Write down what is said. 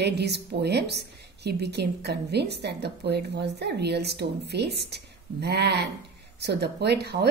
Read his poems, he became convinced that the poet was the real stone-faced man. So the poet, however,